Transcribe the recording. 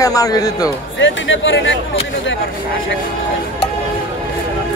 মার্কেটই তো। যেদিনে পারে না কোনোদিনও দেয় পারবে না, আশা করি।